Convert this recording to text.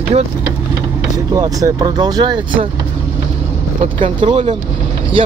Идет, ситуация продолжается под контролем. Я